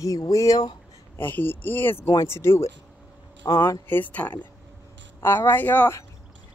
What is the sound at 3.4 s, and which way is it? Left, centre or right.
Speech, left.